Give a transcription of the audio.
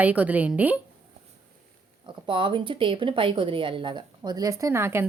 పైకి వదిలేయండి. ఒక పావు ఇంచు టేపుని పైకి వదిలేయాలి. ఇలాగా వదిలేస్తే నాకు ఎంత